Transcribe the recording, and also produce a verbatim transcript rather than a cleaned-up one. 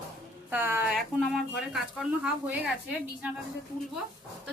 তা এখন আমার ঘরের কাজকর্ম হাফ হয়ে গেছে, বিছানাটা তুলবো। তো।